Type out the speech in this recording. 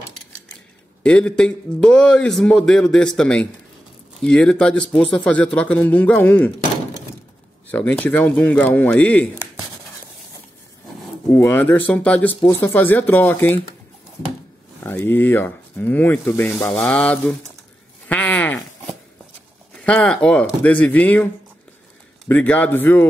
Ele tem dois modelos desse também. E ele tá disposto a fazer a troca num Dunga 1. Se alguém tiver um Dunga 1 aí, o Anderson tá disposto a fazer a troca, hein? Aí, ó. Muito bem embalado. Ha! Ha! Ó, adesivinho. Obrigado, viu,